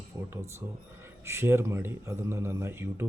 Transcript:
Photos share ಮಾಡಿ ಅದನ್ನು ನನ್ನ ಯೂಟ್ಯೂಬ್.